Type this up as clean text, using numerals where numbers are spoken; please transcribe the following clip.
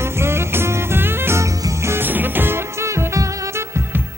(no speech)